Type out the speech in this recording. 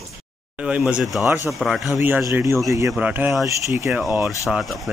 भाई मज़ेदार सा पराठा भी आज रेडी हो गया। ये पराठा है आज, ठीक है, और साथ अपने।